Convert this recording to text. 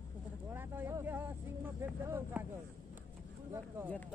तोरा तो एके हो सिंह में फेंक देतौ उठा के।